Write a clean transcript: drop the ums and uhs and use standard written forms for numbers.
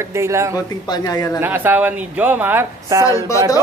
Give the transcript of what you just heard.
Birthday lang. Konting paanyaya lang. Ng asawa ni Jomar Salvador.